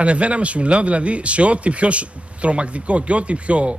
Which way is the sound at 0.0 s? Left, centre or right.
Right.